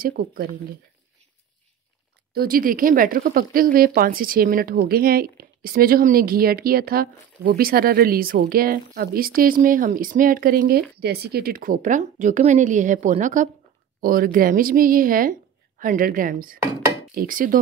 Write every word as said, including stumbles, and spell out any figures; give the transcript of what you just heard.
इसे कुक करेंगे। तो जी देखें, बैटर को पकते हुए पाँच से छः मिनट हो गए हैं। इसमें जो हमने घी ऐड किया था वो भी सारा रिलीज़ हो गया है। अब इस स्टेज में हम इसमें ऐड करेंगे डेसिकेटेड खोपरा, जो कि मैंने लिया है पौना कप और ग्रामेज में ये है हंड्रेड ग्राम्स। एक से दो।